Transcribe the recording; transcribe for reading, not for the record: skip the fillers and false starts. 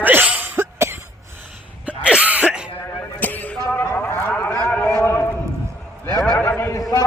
แล้วก็จะมีซ่อง